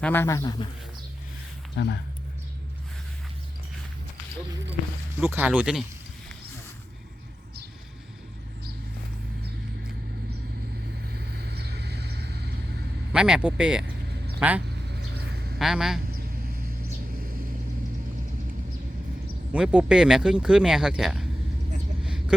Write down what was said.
มามามามามา มามา ลูกค้ารู้จ้ะนี่ มาแม่ปูเป้ มา มามา มุ้ยปูเป้แม่คือแม่คักแท้ คือ